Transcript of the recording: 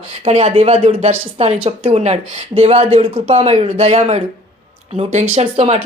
కానీ ఆ దేవాదేవుడు దర్శిస్తానని చెప్తూ ఉన్నాడు. దేవాదేవుడు కృపామయుడు, దయామయుడు. నువ్వు టెన్షన్స్తో.